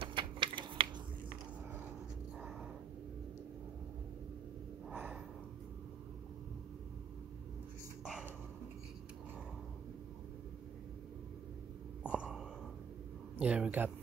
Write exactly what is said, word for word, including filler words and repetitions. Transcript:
Yeah, we got.